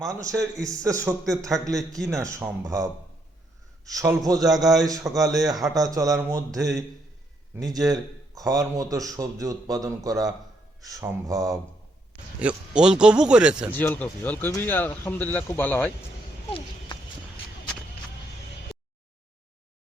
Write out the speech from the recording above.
মানুষের ইচ্ছে শক্তি থাকলে কি না সম্ভব। স্বল্প জায়গায় সকালে হাঁটা চলার মধ্যেই নিজের খাওয়ার মতো সবজি উৎপাদন করা সম্ভব। ওলকপু করেছেন? জি, ওলকপি আলহামদুলিল্লাহ খুব ভালো হয়।